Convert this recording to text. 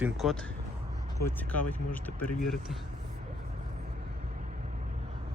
Він код. Кого цікавить, можете перевірити.